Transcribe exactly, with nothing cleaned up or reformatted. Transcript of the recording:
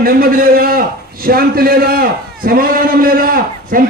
నెమ్మది లేదా? శాంతి లేదా? సమాధానం లేదా?